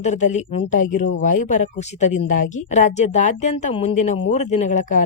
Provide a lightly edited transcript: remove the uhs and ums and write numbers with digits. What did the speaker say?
ಸಮುದ್ರದಲ್ಲಿ ಉಂಟಾಗಿರುವ ವಾಯುಭಾರ ಕುಸಿತದಿಂದಾಗಿ ರಾಜ್ಯದಾದ್ಯಂತ ಮುಂದಿನ 3 ದಿನಗಳ ಕಾಲ.